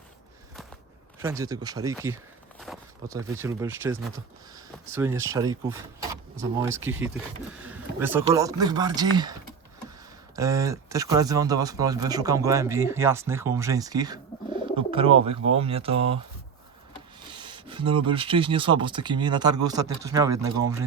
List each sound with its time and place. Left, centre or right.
1.2 s speech: centre
4.5 s a sound: centre
5.3 s speech: centre
10.3 s speech: centre
17.4 s speech: centre